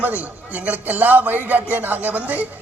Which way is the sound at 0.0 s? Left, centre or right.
Right.